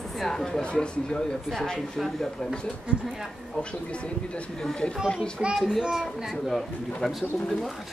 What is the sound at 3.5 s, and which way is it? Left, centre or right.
Speech, left.